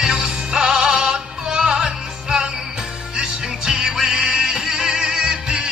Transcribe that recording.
杀断送，一生只为。